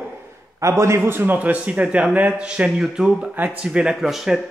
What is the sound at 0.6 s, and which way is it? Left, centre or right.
Speech, right.